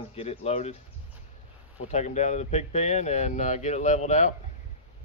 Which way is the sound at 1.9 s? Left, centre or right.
Centre.